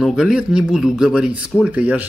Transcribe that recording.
Много лет, не буду говорить сколько, я же